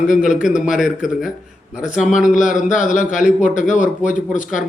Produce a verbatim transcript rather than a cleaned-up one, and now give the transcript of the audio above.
சங்கங்களுக்கு இந்த மாதிரி இருக்குதுங்க. மர சாமானுங்களாக இருந்தால் அதெல்லாம் கழுவி போட்டுங்க, ஒரு பூஜை புரஸ்காரம்.